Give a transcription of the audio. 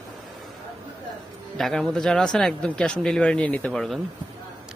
ঢাকার মধ্যে যারা আছেন একদম cash on delivery নিয়ে নিতে পারবেন।